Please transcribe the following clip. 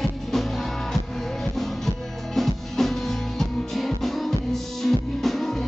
You can do this, you can do.